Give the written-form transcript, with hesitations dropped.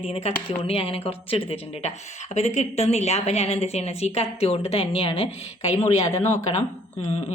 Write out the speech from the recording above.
ഇതിൽ നിന്ന് കത്തി കൊണ്ട് ഞാൻ അങ്ങനെ കുറച്ച് എടുത്തിട്ടുണ്ട് കേട്ടോ. അപ്പോൾ ഇത് കിട്ടുന്നില്ല. അപ്പോൾ ഞാൻ എന്താ ചെയ്യണമെന്ന് വെച്ചാൽ ഈ കത്തി കൊണ്ട് തന്നെയാണ്, കൈ മുറിയാതെ നോക്കണം.